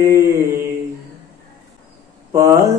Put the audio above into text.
Pa.